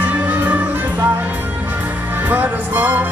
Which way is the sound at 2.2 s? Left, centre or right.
Right.